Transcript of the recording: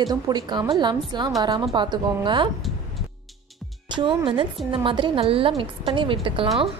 எதுவும் பிடிக்காமல் லம்ஸ்லாம் வராமல் பார்த்துக்கோங்க. 2 மினிட்ஸ் இந்த மாதிரி நல்லா மிக்ஸ் பண்ணி விட்டுக்கலாம்.